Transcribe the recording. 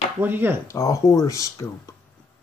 What do you get? A horoscope.